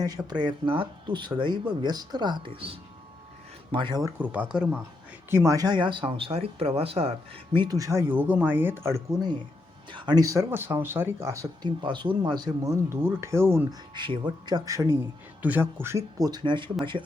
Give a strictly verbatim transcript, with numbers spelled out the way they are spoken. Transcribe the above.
प्रयत्नात तू सदैव व्यस्त राहतेस. माझ्यावर कृपा कर मा, की माझ्या या सांसारिक प्रवासात मी तुझ्या योगमायेत अडकू नये आणि सर्व सांसारिक आसक्तींपासून माझे मन दूर ठेवून शेवटच्या क्षणी तुझ्या कुशीत पोचण्याचे माझे.